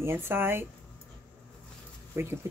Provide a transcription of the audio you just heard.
The inside, where you can put